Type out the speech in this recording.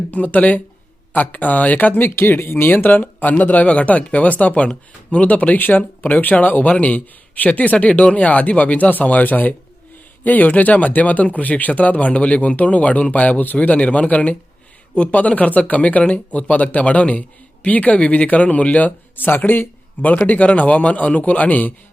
तले, एकात्मिक कीड नियंत्रण, अन्नद्रव्य घटक व्यवस्थापन, मृद परीक्षण, प्रयोगशाळा उभारणी, शेतीसाठी ड्रोन या आदी बाबींचा समावेश आहे. या योजनेच्या माध्यमातून कृषी क्षेत्रात भांडवली गुंतवणूक वाढवून पायाभूत सुविधा निर्माण करणे, उत्पादन खर्च कमी करणे, उत्पादकता वाढवणे, पीक विविधीकरण, मूल्य साखळी बळकटीकरण, हवामान अनुकूल आणि